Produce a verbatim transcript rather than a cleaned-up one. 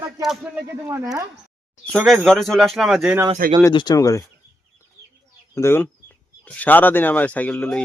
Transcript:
So guys, ঘরে চলে আসলাম। আর যেই না আমার সাইকেল নিয়ে দুষ্টামি করে, দেখুন সারাদিন আমার সাইকেলটা।